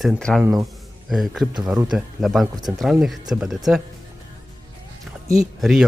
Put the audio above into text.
Centralną kryptowalutę dla banków centralnych CBDC i Rio.